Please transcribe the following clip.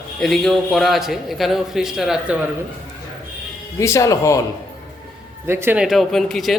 এদিকেও করা আছে, এখানেও ফ্রিজটা রাখতে পারবেন। বিশাল হল দেখছেন, এটা ওপেন কিচেন।